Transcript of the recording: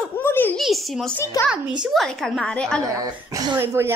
Monellissimo, si calmi, si vuole calmare. Allora, noi vogliamo.